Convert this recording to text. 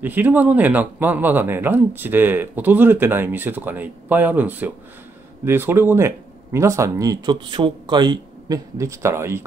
で、昼間のね、まだね、ランチで訪れてない店とかね、いっぱいあるんですよ。で、それをね、皆さんにちょっと紹介ね、できたらいい。